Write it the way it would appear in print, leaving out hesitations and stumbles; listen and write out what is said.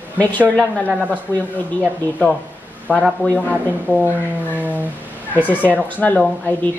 Make sure lang na lalabas po yung ADF dito para po yung ating pong Xerox na long ay dito.